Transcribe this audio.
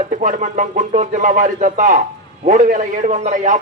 ప్రత్తిపాడు మండలం గుంటూరు జిల్లా వారి జత 3750.